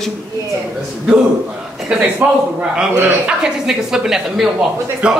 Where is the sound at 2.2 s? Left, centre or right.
Centre.